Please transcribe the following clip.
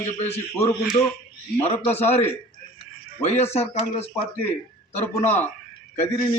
చెప్పేసి కోరుకుంటూ మరొకసారి వైఎస్ఆర్ కాంగ్రెస్ పార్టీ తరపున కదిరి.